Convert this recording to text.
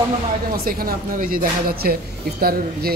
অন্যান্য আইটেম আছে এখানে আপনার এই যে দেখা যাচ্ছে ইফতারের যে।